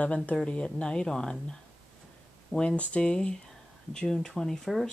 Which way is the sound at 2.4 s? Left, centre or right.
Centre.